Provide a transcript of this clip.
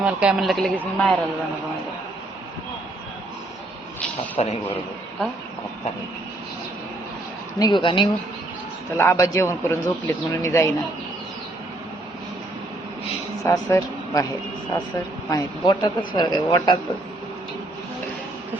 मला काय म्हणलं की लगेच मी माहेराला जाणार माझ्या. आता नाही बरोबर. हा? आता नाही. निघू का? निघू. चला, आबा जेवण करून झोपलेत म्हणून मी जाईना. सासर बाहेर, सासर बाहेर, बोटातच फरक आहे, बोटातच.